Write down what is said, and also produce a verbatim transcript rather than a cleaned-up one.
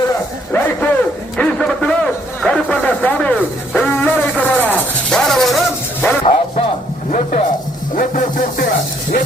Right கிருஷ்ணபத்திரம் Karuppanna Sami உள்ள right போறான். வார வாரம் அப்பா, left left left left.